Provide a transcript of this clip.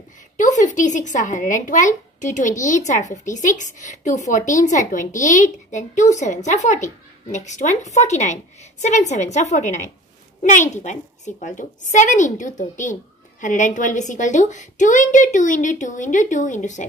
256 are 112, 2 28s are 56, 2 14s are 28, then 2 sevens are 40. Next one, 49. 7 sevens are 49. 91 is equal to 7 into 13. 112 is equal to 2 into 2 into 2 into 2 into 7.